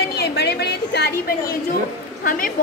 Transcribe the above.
बनिए, बड़े बड़े अधिकारी बनिए, जो हमें।